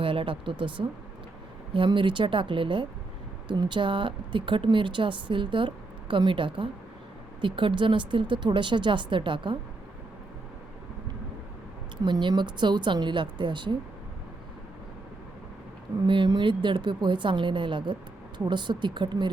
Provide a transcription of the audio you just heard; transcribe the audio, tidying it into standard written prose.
पोह्याला टाकतो तसं. ह्या मिरच्या टाकलेल्या आहेत. तुमच्या तिखट मिरच्या असतील तर कमी टाका, तिखट जर नसतील तर थोड्याशा जास्त टाका, म्हणजे मग चव चांगली लागते. अशी मिळमिळीत दडपे पोहे चांगले नाही लागत, थोडंसं तिखट मिरची.